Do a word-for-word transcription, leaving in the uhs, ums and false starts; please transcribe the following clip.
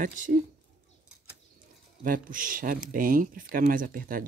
Vai puxar bem pra ficar mais apertadinho.